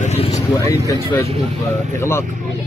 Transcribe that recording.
أسبوعين كنتفاجئوا باغلاق.